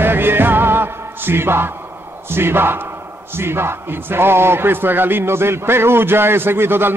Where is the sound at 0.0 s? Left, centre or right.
Right.